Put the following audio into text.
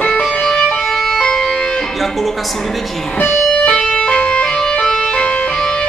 E a colocação do dedinho.